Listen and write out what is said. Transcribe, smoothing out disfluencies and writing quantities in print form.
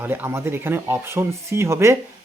তাহলে আমাদের এখানে অপশন সি হবে।